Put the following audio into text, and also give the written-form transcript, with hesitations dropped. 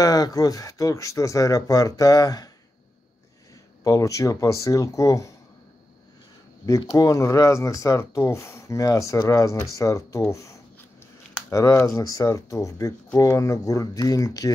Так вот, только что с аэропорта получил посылку. Бекон разных сортов, мясо разных сортов. Разных сортов. Бекон, грудинки.